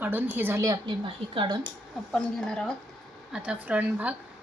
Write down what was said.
काढून हे झाले आपले बाही काढून आपण घेणार आहोत आता फ्रंट भाग.